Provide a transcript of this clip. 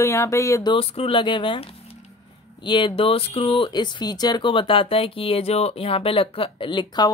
तो यहाँ पे ये दो स्क्रू लगे हुए हैं। ये दो स्क्रू इस फीचर को बताता है कि ये जो यहाँ पे लिखा।